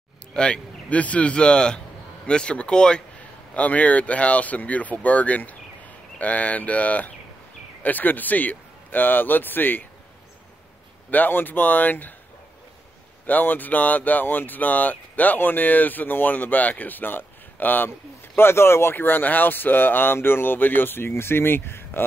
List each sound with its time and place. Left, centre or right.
0.3 s a man's voice: centre; by 9.8 s left
11.1 s speech: left
13.3 s speech: left
17.8 s speech: left